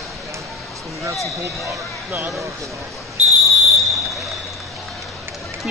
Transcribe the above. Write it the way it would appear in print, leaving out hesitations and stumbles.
So we grab some cold water. No, I don't need cold water.